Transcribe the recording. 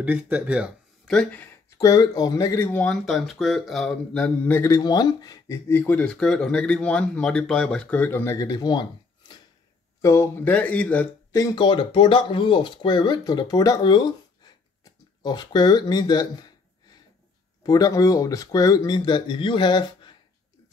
This step here. Okay, square root of negative 1 times square negative 1 is equal to square root of negative 1 multiplied by square root of negative 1. So there is a thing called the product rule of square root. So the product rule of square root means that product rule of the square root means that if you have